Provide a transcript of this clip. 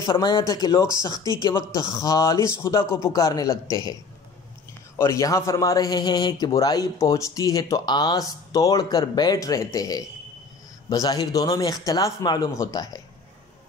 फरमाया था कि लोग सख्ती के वक्त खालिस खुदा को पुकारने लगते हैं, और यहाँ फरमा रहे हैं कि बुराई पहुँचती है तो आस तोड़ कर बैठ रहते हैं। बज़ाहिर दोनों में इख्तिलाफ़ मालूम होता है।